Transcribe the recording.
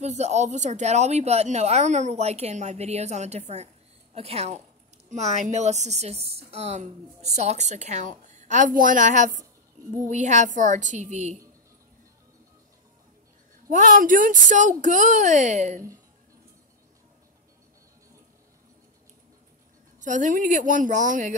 Was the All of Us Are Dead obby, but no, I remember liking my videos on a different account. My Mila Sisters socks account. I have one we have for our TV. Wow, I'm doing so good. So I think when you get one wrong, it